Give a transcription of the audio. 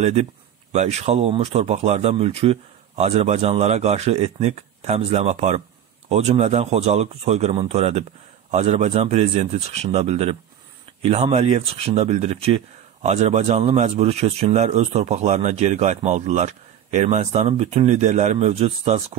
Edib və işğal olunmuş torpaqlarda mülki azərbaycanlılara qarşı etnik təmizləmə aparıb. O cümlədən Xocalı soyqırımını törədib. Azərbaycan prezidenti çıxışında bildirib. İlham Əliyev çıxışında bildirib ki, azərbaycanlı məcburi köçkünlər öz torpaqlarına geri qayıtmalıdırlar. Ermənistanın bütün liderləri mövcud status